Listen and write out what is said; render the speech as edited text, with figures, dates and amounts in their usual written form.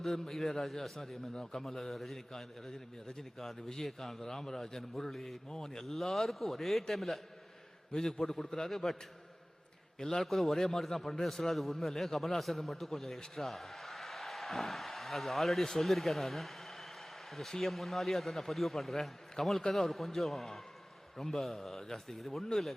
Ilaiyaraaja, sorry, Kamal, Rajinikanth, Vijayakanth, Ramarajan, Murali, மோகன் எல்லாருக்கும் ஒரே டைமில் மியூசிக் போட்டு கொடுக்குறாரு. பட் எல்லாருக்கும் ஒரே மாதிரி தான் பண்ணுறேன் சார். அது உண்மையிலே கமல்ஹாசன் மட்டும் கொஞ்சம் எக்ஸ்ட்ரா. அது ஆல்ரெடி சொல்லியிருக்கேன் நான். அந்த சிஎம் முன்னாலேயே அதை நான் பதிவு பண்ணுறேன். கமலுக்கு தான் அவர் கொஞ்சம் ரொம்ப ஜாஸ்தி. இது ஒன்றும் இல்லை.